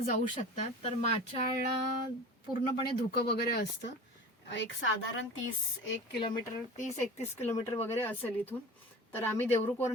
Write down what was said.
जाऊ शकतात. तर माचाळला पूर्णपणे धुकं वगैरे असतं. एक साधारण 31 किलोमीटर, 30-31 किलोमीटर वगैरे असेल इथून. तर आम्ही देवरुखवर.